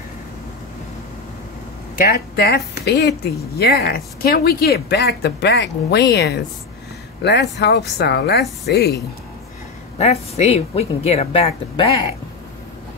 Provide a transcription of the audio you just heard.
Got that 50. Yes. Can we get back-to-back wins? Let's hope so. Let's see. Let's see if we can get a back-to-back.